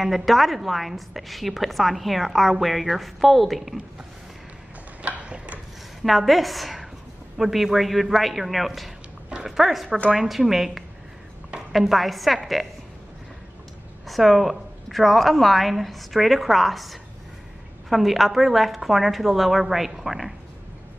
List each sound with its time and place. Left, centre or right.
0.0 s a woman's voice: centre
5.0 s a sound: right
6.0 s a woman's voice: centre
14.0 s a woman's voice: centre